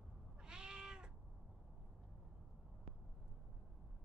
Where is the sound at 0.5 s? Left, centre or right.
Centre.